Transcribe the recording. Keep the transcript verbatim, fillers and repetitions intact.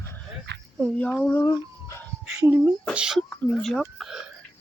Yavrunun filmi çıkmayacak.